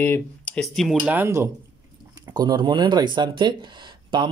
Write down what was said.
estimulando con hormona enraizante,